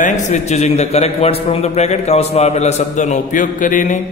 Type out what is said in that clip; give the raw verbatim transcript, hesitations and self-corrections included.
Blanks with choosing the correct words from the bracket. કૌંસમાં આપેલા શબ્દોનો ઉપયોગ કરીને.